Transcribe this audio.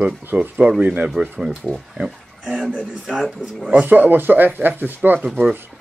So start reading that verse 24. And the disciples were... Actually start the verse.